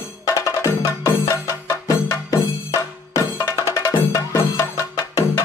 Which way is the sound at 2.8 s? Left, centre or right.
Left.